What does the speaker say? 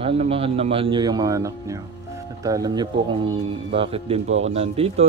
Mahal na mahal na mahal niyo yung mga anak niyo. At alam niyo po kung bakit din po ako nandito.